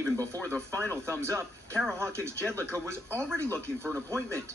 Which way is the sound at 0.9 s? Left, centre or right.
Right.